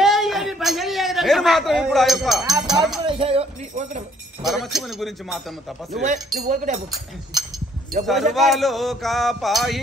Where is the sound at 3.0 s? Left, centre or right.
Right.